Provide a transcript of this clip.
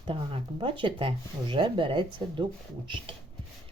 Так, бачите, вже береться до кучки.